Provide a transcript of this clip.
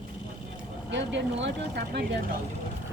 เดี๋ยวหนูเอาโทรศัพท์มาเดี๋ยวหนู